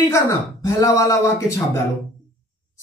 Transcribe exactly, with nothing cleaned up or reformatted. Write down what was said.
नहीं करना, पहला वाला वाक्य छाप डालो।